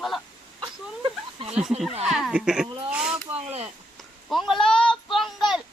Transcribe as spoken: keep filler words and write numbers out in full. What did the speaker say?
நல்லா சொல்லுங்க. பொங்கலோ பொங்கல். பொங்கலோ பொங்கல்.